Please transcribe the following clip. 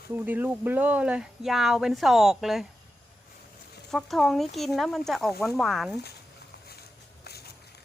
ดูดิลูกเบ้อเร่อเลย ยาวเป็นศอกเลย ฟักทองนี้กินแล้วมันจะออกหวานๆ